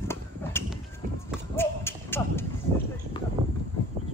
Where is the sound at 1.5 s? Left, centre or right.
Centre.